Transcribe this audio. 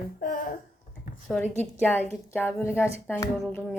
Sonra git gel git gel. Böyle gerçekten yoruldum.